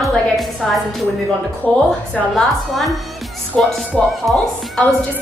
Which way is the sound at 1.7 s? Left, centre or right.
Centre.